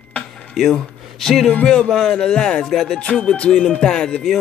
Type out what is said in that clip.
You. She the real behind the lies, got the truth between them thighs. If you